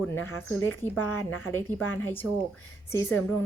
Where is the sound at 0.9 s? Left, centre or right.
Left.